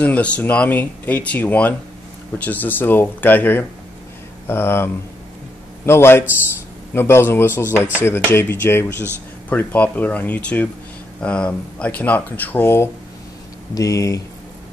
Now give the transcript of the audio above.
In the Tsunami AT1, which is this little guy here. No lights, no bells and whistles like say the JBJ, which is pretty popular on YouTube. I cannot control the